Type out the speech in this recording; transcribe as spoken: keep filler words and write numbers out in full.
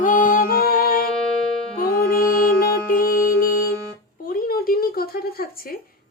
হাওয়ায় পরিনটিনি, পরিনটিনি কথাটা থাকছে।